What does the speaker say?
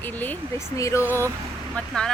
ಇಲ್ಲಿ ಬಿಸಿನೀರು ಮತ್ತು ಸ್ನಾನ.